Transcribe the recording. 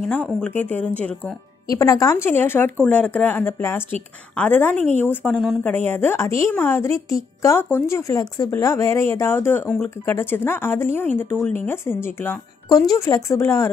உங்களுக்கே தெரிஞ்சிருக்கும். இப்போ நான் காமிச்சேன் இல்லையா ஷர்ட்குள்ளே இருக்கிற அந்த பிளாஸ்டிக், அதை தான் நீங்கள் யூஸ் பண்ணணும்னு கிடையாது. அதே மாதிரி திக்காக கொஞ்சம் ஃப்ளெக்சிபிளாக வேறு ஏதாவது உங்களுக்கு கிடச்சிதுன்னா அதுலேயும் இந்த டூல் நீங்கள் செஞ்சுக்கலாம். கொஞ்சம் ஃப்ளெக்சிபிளாக.